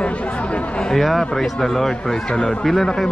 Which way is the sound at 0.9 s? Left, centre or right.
Centre.